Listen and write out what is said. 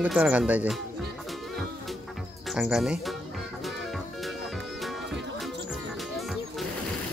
친구 따라간다 이제. 안 가네?